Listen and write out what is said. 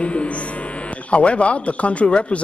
However, the country represents